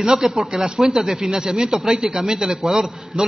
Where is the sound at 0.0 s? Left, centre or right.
Centre.